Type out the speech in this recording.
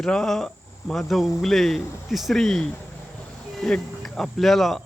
रा माधव उगले तिसरी एक आपल्याला.